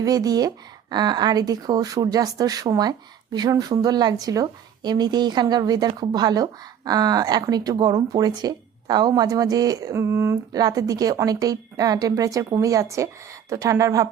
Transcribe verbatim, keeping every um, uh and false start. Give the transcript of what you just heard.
দিয়ে। আর এদিকেও সূর্যাস্তর সময় ভীষণ সুন্দর লাগছিল। এমনিতেই এখানকার ওয়েদার খুব ভালো, এখন একটু গরম পড়েছে, তাও মাঝে মাঝে রাতের দিকে অনেকটাই টেম্পারেচার কমে যাচ্ছে, তো ঠান্ডার ভাব।